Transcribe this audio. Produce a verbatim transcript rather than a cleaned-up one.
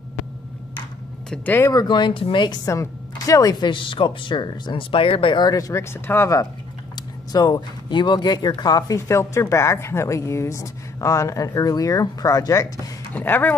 Today we're going to make some jellyfish sculptures inspired by artist Rick Satava. So you will get your coffee filter back that we used on an earlier project, and everyone